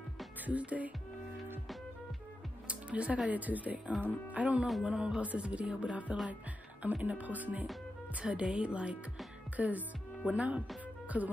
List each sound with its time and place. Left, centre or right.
0.5 s speech: right
2.7 s music: right
3.3 s speech: right
4.3 s music: right
6.8 s speech: right
8.2 s music: right
9.6 s speech: right
10.2 s music: right
11.1 s speech: right